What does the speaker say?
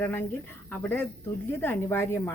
വരണമെങ്കിൽ അവിടെ തുല്യത അനിവാര്യമാണ്.